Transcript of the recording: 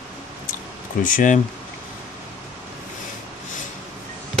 Включаем.